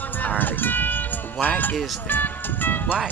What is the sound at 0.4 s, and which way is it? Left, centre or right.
Music, left.